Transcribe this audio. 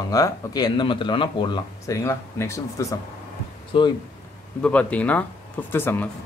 Okay, எந்த மெத்தடில் வேணால் போடலாம். சரிங்களா? Next fifth sum. So இப்போ பார்த்தீங்கன்னா ஃபிஃப்த்து சம்.